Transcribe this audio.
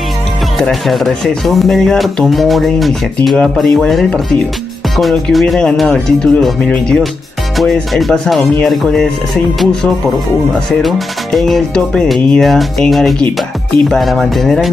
Tras el receso, Melgar tomó la iniciativa para igualar el partido, con lo que hubiera ganado el título 2022, pues el pasado miércoles se impuso por 1-0 en el tope de ida en Arequipa, y para mantener al